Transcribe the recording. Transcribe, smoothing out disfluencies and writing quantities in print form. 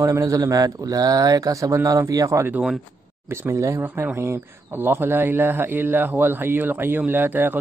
من الظلمات أولئك أصحاب النار هم فيها خالدون. بسم الله الرحمن الرحيم. الله لا إله إلا هو الحي القيوم لا تأخذه.